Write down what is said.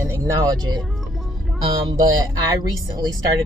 Acknowledge it. But I recently started